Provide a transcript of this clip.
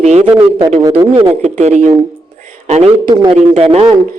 வேதனைப்படுவதும் எனக்கு தெரியும். அனைத்தும் அறிந்த நான்.